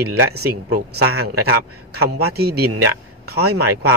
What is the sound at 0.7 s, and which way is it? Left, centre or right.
Speech, right.